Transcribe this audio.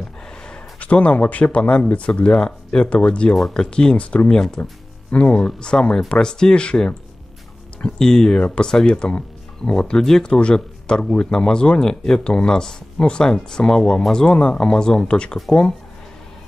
Что нам вообще понадобится для этого дела? Какие инструменты? Ну, самые простейшие и по советам вот людей, кто уже торгует на Амазоне, это у нас, ну, сайт самого Амазона, amazon.com.